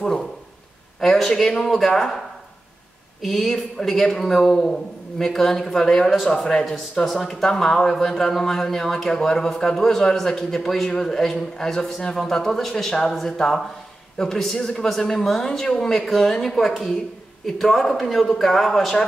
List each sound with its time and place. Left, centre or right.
0.0 s a sound: centre
1.0 s a man's voice: centre
3.2 s speech: centre
6.3 s a man's voice: centre